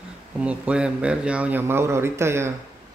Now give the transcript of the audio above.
Como pueden ver, ya doña Maura ahorita ya.